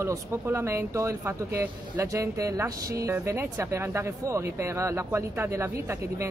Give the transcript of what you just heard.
Lo spopolamento, il fatto che la gente lasci Venezia per andare fuori, per la qualità della vita che diventa.